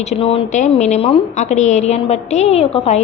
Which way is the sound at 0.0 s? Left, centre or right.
Left.